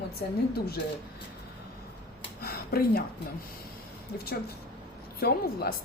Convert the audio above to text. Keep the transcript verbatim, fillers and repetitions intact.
Це не дуже прийнятно. І в цьому, власне,